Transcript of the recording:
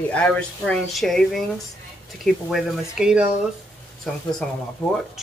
The Irish Spring shavings to keep away the mosquitoes. So I'm gonna put some on my porch.